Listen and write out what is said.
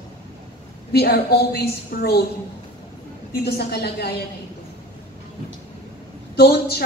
We are always prone dito sa kalagayan na ito. Don't try.